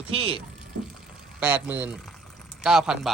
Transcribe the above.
ที่ 89,000 บาท